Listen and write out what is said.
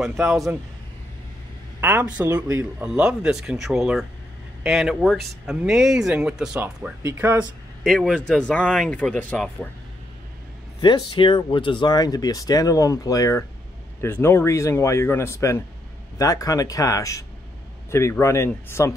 1000. Absolutely love this controller, and it works amazing with the software because it was designed for the software. This here was designed to be a standalone player. There's no reason why you're going to spend that kind of cash to be running something.